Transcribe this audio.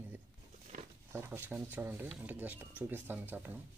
ఇది sir first కానీ చూడండి, అంటే జస్ట్ చూపిస్తాను, చెప్పను.